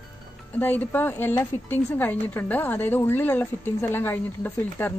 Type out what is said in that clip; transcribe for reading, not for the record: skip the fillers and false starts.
അതായത് ഇതിപ്പോൾ എല്ലാ ഫിറ്റിങ്സും കഴിഞ്ഞിട്ടുണ്ട്. അതായത് ഉള്ളിലുള്ള ഫിറ്റിങ്സ് എല്ലാം കഴിഞ്ഞിട്ടുണ്ട് ഫിൽറ്ററിന്റെ.